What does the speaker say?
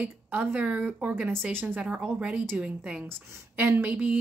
Other organizations that are already doing things, and maybe